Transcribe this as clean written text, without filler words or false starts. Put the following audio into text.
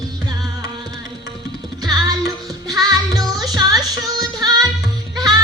গান। ঢালো ঢালো শশধর।